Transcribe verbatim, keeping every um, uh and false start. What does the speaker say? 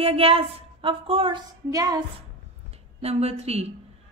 Gas. Of course, gas. Number three.